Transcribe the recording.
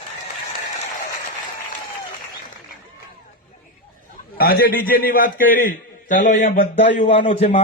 આજે ડીજે ની વાત કરી, ચાલો અહીંયા બધા યુવાનો છે.